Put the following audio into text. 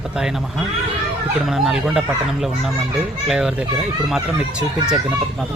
గణపతాయ నమః. ఇప్పుడు మనం నల్గొండ పట్టణంలో ఉన్నామండి, ఫ్లైఓవర్ దగ్గర. ఇప్పుడు మాత్రం మీకు చూపించే గణపతి మాత్రం.